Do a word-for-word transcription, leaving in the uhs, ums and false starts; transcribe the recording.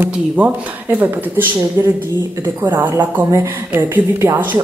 Motivo, e voi potete scegliere di decorarla come eh, più vi piace.